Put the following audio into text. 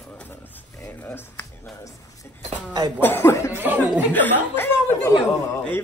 Hey, boy. What's wrong with you?